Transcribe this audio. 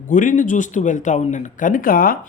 గురిని చూస్తూ వెళ్తా ఉన్నాను. కనుక.